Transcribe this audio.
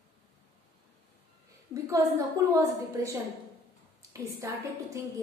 Because Nakul was depression, he started to think.